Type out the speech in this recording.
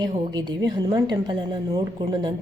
ಹೋಗಿದ್ದೀವಿ. ಹನುಮಾನ್ ಟೆಂಪಲನ್ನು ನೋಡಿಕೊಂಡು ನಂತರ.